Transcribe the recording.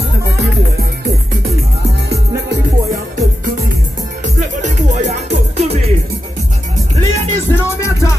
Let go the boy and come to me. Let go the boy and come to me. Let go the boy and come to me. Ladies, you know me I talk.